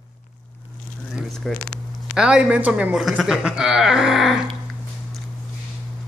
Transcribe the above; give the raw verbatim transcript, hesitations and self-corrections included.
It's good. Ay, menso, me mordiste. Ah.